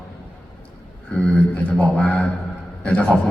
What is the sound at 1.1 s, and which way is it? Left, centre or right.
A man's voice, centre.